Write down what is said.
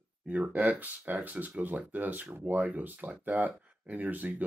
Your X axis goes like this, your Y goes like that, and your Z